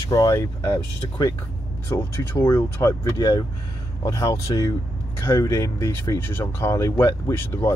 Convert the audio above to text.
Subscribe. It was just a quick sort of tutorial type video on how to code in these features on Carly, which are the right